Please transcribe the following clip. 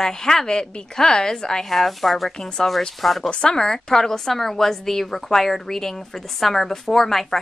I have it because I have Barbara Kingsolver's Prodigal Summer. Prodigal Summer was the required reading for the summer before my